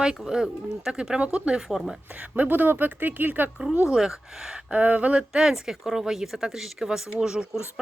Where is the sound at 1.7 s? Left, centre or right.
Centre.